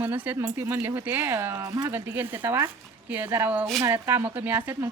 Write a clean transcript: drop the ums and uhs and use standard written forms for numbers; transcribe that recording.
नसतात. मग ते म्हणले होते, महागलती गेलते तेव्हा की जरा उन्हाळ्यात कामं कमी असतात मग.